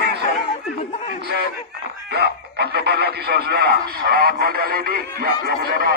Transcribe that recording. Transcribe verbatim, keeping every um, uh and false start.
Vincent, Vincent, ya, pertemuan lagi saudara-saudara. Serangan kembali kali ini, ya, lakukan.